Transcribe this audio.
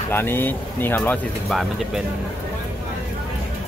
ร้านนี้นี่ครับ140 บาทมันจะเป็น